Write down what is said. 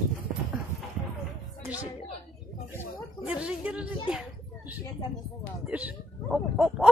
Держи, держи, держи. Держи. Оп, оп, оп.